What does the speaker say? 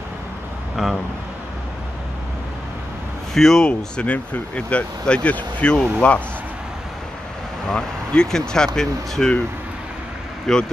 fuels and that they just fuel lust. Right? You can tap into your